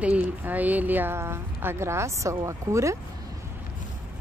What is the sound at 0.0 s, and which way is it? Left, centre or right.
Speech, centre.